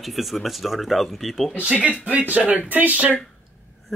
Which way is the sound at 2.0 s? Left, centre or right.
Right.